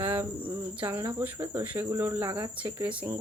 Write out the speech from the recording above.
জানলা বসবে তো সেগুলো লাগাচ্ছে, ক্রেসিং।